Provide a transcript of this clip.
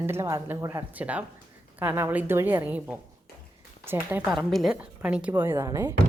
ഫ്രണ്ടിലെ വാതിലും കൂടെ അടച്ചിടാം, കാരണം അവൾ ഇതുവഴി ഇറങ്ങിപ്പോവും. ചേട്ടായി പറമ്പിൽ പണിക്ക് പോയതാണ്.